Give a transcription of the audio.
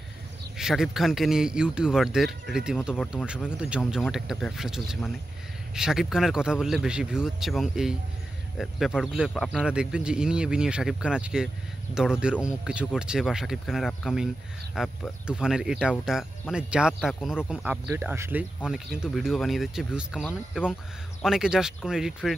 শাকিব খানকে নিয়ে ইউটিউবারদের রীতিমতো বর্তমান সময়ে কিন্তু জমজমাট একটা ব্যবসা চলছে। মানে শাকিব খানের কথা বললে বেশি ভিউ হচ্ছে এবং এই ব্যাপারগুলো আপনারা দেখবেন যে ইনিয়ে বিনিয়ে শাকিব খান আজকে দরদের অমুক কিছু করছে বা শাকিব খানের আপকামিং তুফানের এটা ওটা, মানে যা তা কোনো রকম আপডেট আসলেই অনেকে কিন্তু ভিডিও বানিয়ে দিচ্ছে ভিউজ কামানো, এবং অনেকে জাস্ট কোনো এডিট ফেডিট।